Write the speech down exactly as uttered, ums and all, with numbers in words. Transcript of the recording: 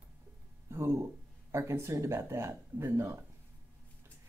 who are concerned about that than not.